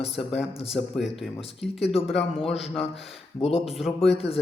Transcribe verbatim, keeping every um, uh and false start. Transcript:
Себе запитуємо, скільки добра можна було б зробити за